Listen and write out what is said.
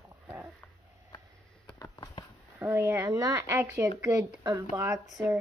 Crap. Oh yeah, I'm not actually a good unboxer.